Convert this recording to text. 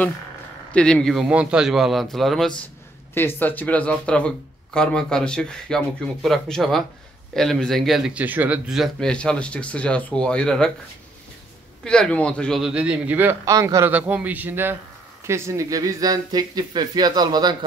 Dediğim gibi montaj bağlantılarımız. Tesisatçı biraz alt tarafı karman karışık, yamuk yumuk bırakmış ama elimizden geldikçe şöyle düzeltmeye çalıştık, sıcağı soğuğu ayırarak. Güzel bir montaj oldu dediğim gibi. Ankara'da kombi işinde kesinlikle bizden teklif ve fiyat almadan.